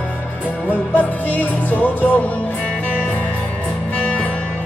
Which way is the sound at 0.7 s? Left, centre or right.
Left.